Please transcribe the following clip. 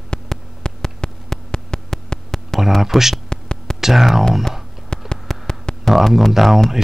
When I push down, no, I haven't gone down.